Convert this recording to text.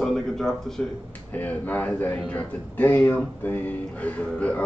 Nigga dropped the shit. Hell nah, his ass ain't dropped a damn thing. But